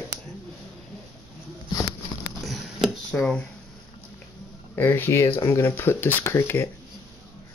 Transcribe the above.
So there he is. I'm gonna put this cricket.